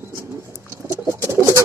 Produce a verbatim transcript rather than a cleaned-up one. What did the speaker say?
(no speech)